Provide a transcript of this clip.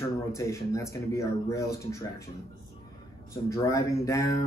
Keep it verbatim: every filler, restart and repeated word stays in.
Internal rotation. That's gonna be our rails contraction. So I'm driving down.